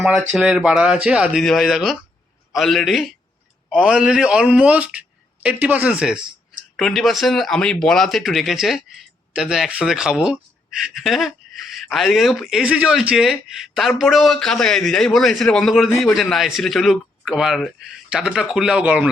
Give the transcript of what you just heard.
আমার আর ছেলের বাড়া আছে। আর দিদিভাই দেখো অলরেডি অলমোস্ট 80% শেষ, 20% আমি বলাতে একটু রেখেছে, যাতে একসাথে খাবো। হ্যাঁ, আর এদিকে এসি চলছে, তারপরেও কাঁথা গায়ে দিই। আমি বললো এসিটা বন্ধ করে দিই, বলছে না এসিটা চলুক, আবার চাদরটা খুললে আবার গরম।